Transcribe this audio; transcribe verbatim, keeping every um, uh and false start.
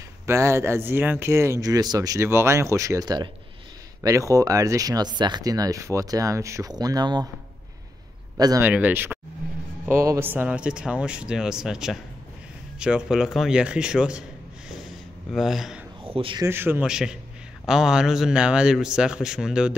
بعد از زیرم که اینجوری حساب شده، واقعا این خوشگل تره، ولی خب ارزش اینقدر سختی نداشت. فاتحه همه چیو خوندم و بزن بریم ولش کن. آقا به سلامتی تموم شد این قسمت. چه چراغ پلاکام یخی شد و خوشگل شد ماشین، اما هنوز اون نمد رو سقفش مونده و.